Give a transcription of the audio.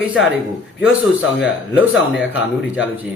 ကိစ္စတွေကို ပြောဆိုဆောင်ရွက်လုပ်ဆောင်တဲ့အခါမျိုးတွေကျလို့ရှိရင်။